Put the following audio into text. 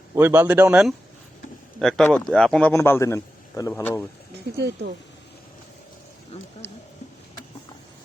ওই বালতিটাও নেন একটা, আপন আপন বালতি নেন, তাহলে ভালো হবে। ঠিকই তো।